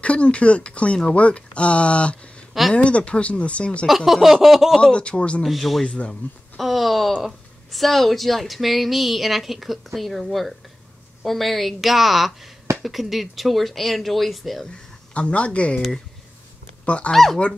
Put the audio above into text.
Couldn't cook, clean, or work. Marry the person the same sex that does all the chores and enjoys them. Oh. So, would you like to marry me and I can't cook, clean, or work? Or marry a guy who can do chores and enjoys them? I'm not gay, but I would.